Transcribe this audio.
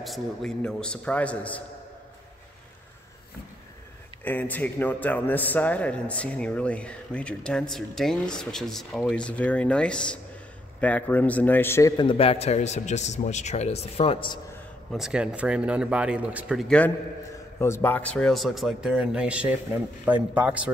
Absolutely no surprises. And take note down this side, I didn't see any really major dents or dings, which is always very nice. Back rim's in nice shape, and the back tires have just as much tread as the fronts. Once again, frame and underbody looks pretty good. Those box rails looks like they're in nice shape, and by box